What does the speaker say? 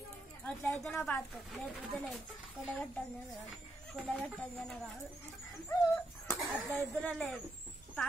అట్లయితే నా పాడతాం, లేకపోతే లేదు. కొండగట్టు అంజన కాదు, కొండగట్టు అంజన కాదు, అట్లయితేనే లేదు.